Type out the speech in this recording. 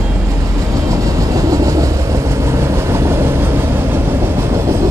(no speech)